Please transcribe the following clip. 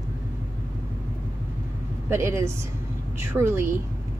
But it is truly